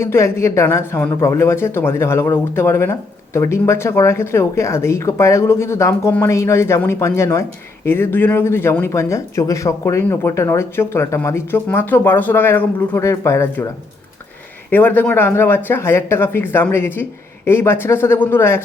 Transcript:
কিন্তু একদিকে ডানা সামান্য প্রবলেম আছে, তো মাদিটা ভালো করে উঠতে পারবে না। তবে ডিম বাচ্চা করার ক্ষেত্রে ওকে। আর এই পায়রাগুলো কিন্তু দাম কম মানে এই নয় যে যেমনই পাঞ্জা নয়, এদের দুজনেরও কিন্তু যেমনই পাঞ্জা। চোখের শখ করে নিন, ওপরটা নরের চোখ, তলাটা মাদির চোখ। মাত্র 1200 টাকা এরকম ব্লু ঠোঁটের পায়রার জোড়া। এবার দেখুন একটা আন্ধ্রা বাচ্চা, 1000 টাকা ফিক্স দাম রেখেছি। এই বাচ্চাটার সাথে বন্ধুরা।